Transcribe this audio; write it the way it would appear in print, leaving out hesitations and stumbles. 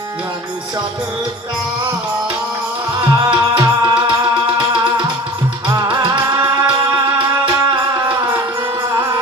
রানী সরকার।